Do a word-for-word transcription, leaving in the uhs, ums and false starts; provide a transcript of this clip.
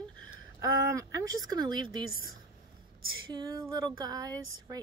Um, I'm just gonna leave these two little guys right